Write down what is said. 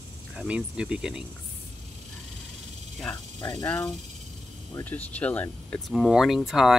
That means new beginnings. Yeah, right now, we're just chilling. It's morning time.